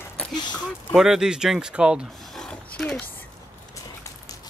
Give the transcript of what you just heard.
What are these drinks called? Cheers.